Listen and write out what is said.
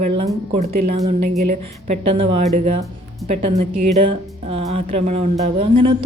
വെള്ളം കൊടുത്തില്ല എന്നുണ്ടെങ്കിൽ പെട്ടെന്ന് വാടുക, പെട്ടെന്ന് കീട ആക്രമണം ഉണ്ടാവുക, അങ്ങനെ.